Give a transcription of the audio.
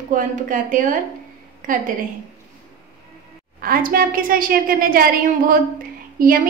पकवान पकाते और खाते रहें। आज मैं आपके साथ शेयर करने जा रही हूँ बहुत यमी।